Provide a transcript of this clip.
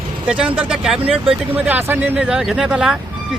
त्याच्यानंतर त्या कॅबिनेट बैठकीमध्ये असा निर्णय घेण्यात आला की.